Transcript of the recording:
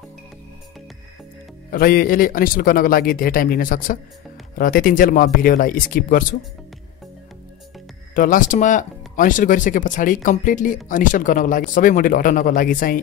र यो यसले अनइन्स्टल गर्नको लागि धेरै टाइम लिन सक्छ र त्यतिन्जेल म भिडियोलाई स्किप गर्छु। र लास्टमा अनइन्स्टल गरिसके पछाडि कम्प्लिटली अनइन्स्टल गर्नको लागि, सबै मोड्युल हटाउनको लागि चाहिँ।